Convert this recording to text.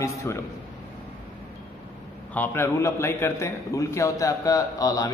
Theorem. हम अपना rule apply करते हैं। रूल क्या होता है आपका?